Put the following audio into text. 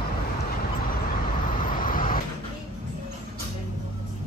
(no speech)